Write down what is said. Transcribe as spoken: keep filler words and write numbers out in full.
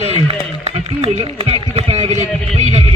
Atul back to the pavilion. पहिला.